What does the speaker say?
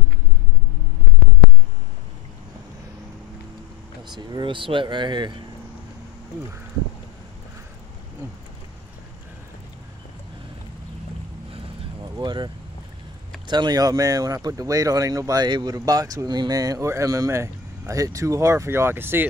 I see real sweat right here. Ooh. My water. I'm telling you all, man, when I put the weight on, ain't nobody able to box with me, man, or MMA. I hit too hard for you all. I can see it.